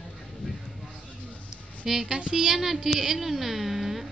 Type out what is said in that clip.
Kasihan adik lo, Nak.